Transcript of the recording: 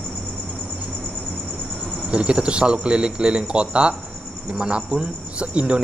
Jadi kita tuh selalu keliling-keliling kota dimanapun se-Indonesia.